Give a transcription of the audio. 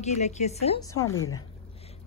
Kelsa solinglar.